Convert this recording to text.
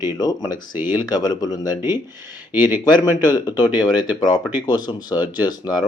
లో మనకు సేల్కి అవైలబుల్ ఉందండి. ఈ రిక్వైర్మెంట్ తోటి ఎవరైతే ప్రాపర్టీ కోసం సర్చ్ చేస్తున్నారో.